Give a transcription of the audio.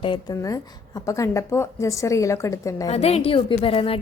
കോട്ടയത്തുനിന്ന്. അപ്പോൾ കണ്ടപ്പോൾ ജസ്റ്റ് റീലൊക്കെ എടുത്തിട്ടുണ്ടായിരുന്നു. അത് കഴിഞ്ഞിട്ട് UP Bharatanatyam.